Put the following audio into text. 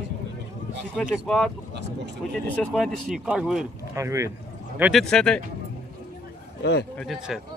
54 86 45, Cajueiro. Cajueiro. É 87, é? É. 87.